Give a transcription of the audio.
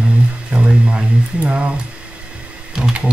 Aquela imagem final. Então,